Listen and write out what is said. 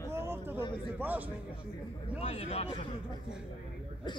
Koja lopta da me se baš?